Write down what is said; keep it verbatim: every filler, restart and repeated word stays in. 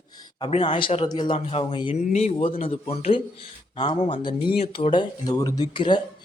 அப்படின்னு ஆயிஷா ரலியல்லாஹு அன்ஹா அவங்க எண்ணி ஓதுனது போன்று நாமும் அந்த நீயத்தோட இந்த ஒரு திக்ரை.